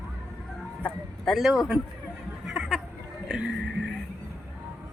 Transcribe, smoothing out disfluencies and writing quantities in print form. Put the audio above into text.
Talon.